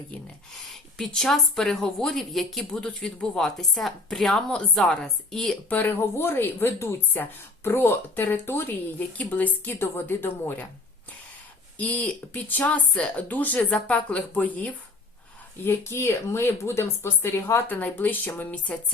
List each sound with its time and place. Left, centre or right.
0.7 s speech: centre
2.7 s speech: centre
5.6 s speech: left
9.7 s speech: left
11.8 s speech: left
13.6 s speech: centre
15.6 s speech: left
17.7 s speech: left